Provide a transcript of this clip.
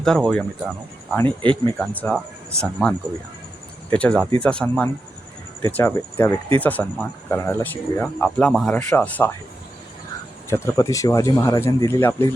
होऊया मित्रांनो आणि एकमेकांचा सन्मान करूया. त्याच्या जातीचा सन्मान, त्या व्यक्तीचा सन्मान करायला शिकूया. आपला महाराष्ट्र असा आहे. छत्रपती शिवाजी महाराजांनी दिलेली आपली.